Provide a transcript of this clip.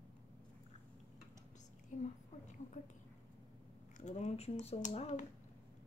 Just eating my fortune cookie. Well, don't chew so loud.